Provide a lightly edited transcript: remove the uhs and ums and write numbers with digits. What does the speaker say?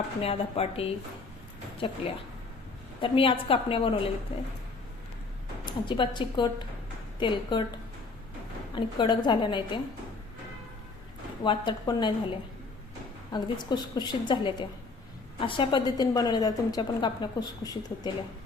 कापण्या, धपाटी, चकल्या. तर मी आज कापण्या बनवलेल्या आहेत. अजिबात चिकट, तेलकट आणि कडक झाल्या नाही त्या, वातट पण नाही झाल्या, अगदीच कुसकुशीत झाल्या त्या. अशा पद्धतीने बनवल्या जातात, तुमच्या पण कापण्या कुसकुशीत होतेल्या.